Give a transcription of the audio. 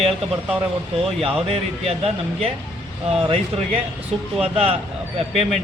ಹೇಳ್ಕೊ ಬರ್ತಾವ್ರೆ ಹೊರತು ಯಾವುದೇ ರೀತಿಯಾದ ನಮಗೆ ರೈತರಿಗೆ ಸೂಕ್ತವಾದ ಪೇಮೆಂಟ್.